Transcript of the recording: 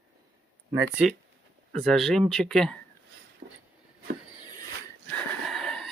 На ці зажимчики.